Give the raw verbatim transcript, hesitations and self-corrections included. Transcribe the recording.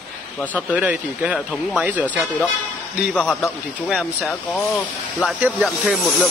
Và sắp tới đây thì cái hệ thống máy rửa xe tự động đi vào hoạt động thì chúng em sẽ có lại tiếp nhận thêm một lượng.